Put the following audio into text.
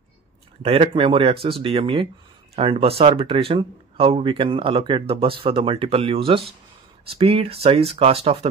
Direct memory access, DMA, and bus arbitration, how we can allocate the bus for the multiple users. Speed, size, cost of the